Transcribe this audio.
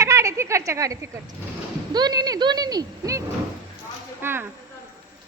गाडी तिकडच्या, गाडी तिकडच्या, दोन्ही नी, दोन्ही नी नी. हां.